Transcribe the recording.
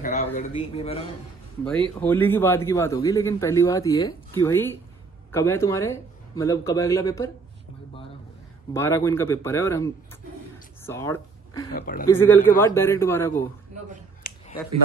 खराब कर the paper में। भाई होली की बात की बात होगी, लेकिन पहली बात ये कि भाई कब है तुम्हारे, मतलब कब है अगला पेपर? भाई 12 को इनका पेपर है और हम साढ़ फिजिकल के बाद डायरेक्ट 12 को।